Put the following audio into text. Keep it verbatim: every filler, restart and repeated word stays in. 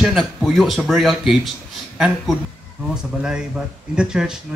Siya nagpuyo sa burial caves and could No, sa balay, but in the church, no.